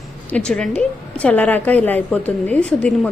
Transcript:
ఇది చూడండి, చల్లరాక ఇలా అయిపోతుంది. సో దీన్ని